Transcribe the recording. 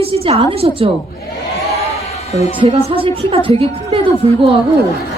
주시지 않으셨죠? 네, 제가 사실 키가 되게 큰데도 불구하고.